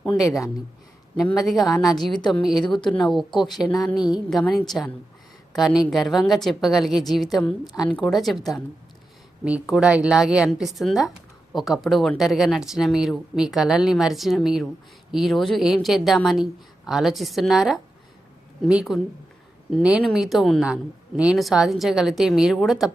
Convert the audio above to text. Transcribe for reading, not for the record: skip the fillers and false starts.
ఉండేదాన్ని. నెమ్మదిగా నా జీవితం ఎదుగుతున్న ఒక్కో క్షణాన్ని గమనించాను. కానీ గర్వంగా చెప్పగలిగే జీవితం అని కూడా చెబుతాను. మీకు కూడా ఇలాగే అనిపిస్తుందా? ఒకప్పుడు ఒంటరిగా నడిచిన మీరు, మీ కలల్ని మరిచిన మీరు ఈరోజు ఏం చేద్దామని ఆలోచిస్తున్నారా? మీకు నేను మీతో ఉన్నాను. నేను సాధించగలిగితే మీరు కూడా.